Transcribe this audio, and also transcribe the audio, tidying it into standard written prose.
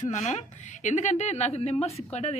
ఎందుకంటే నాకు membership card అది.